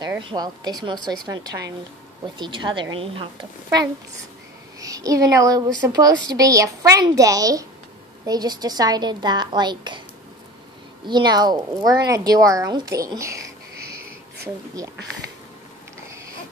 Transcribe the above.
Well, they mostly spent time with each other and not their friends. Even though it was supposed to be a friend day, they just decided that, like, you know, we're gonna do our own thing. So, yeah.